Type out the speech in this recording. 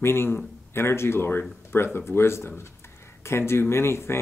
Meaning Energy Lord, Breath of Wisdom, can do many things.